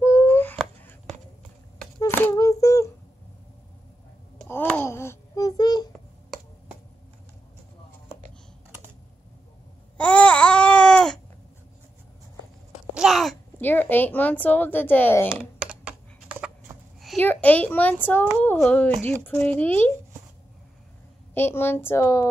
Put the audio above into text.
Wizzy, Wizzy. Wizzy. You're 8 months old today. You're 8 months old, you pretty. 8 months old.